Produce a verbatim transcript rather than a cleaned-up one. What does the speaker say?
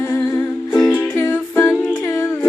คือฝันคือ